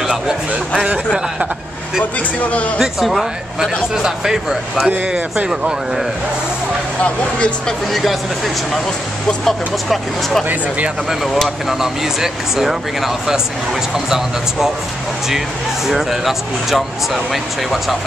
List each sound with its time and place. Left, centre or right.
0.0 s a sound: centre
2.4 s speech: left
2.8 s speech: centre
7.0 s speech: left
7.9 s speech: centre
9.4 s speech: centre
11.4 s speech: centre
15.9 s speech: centre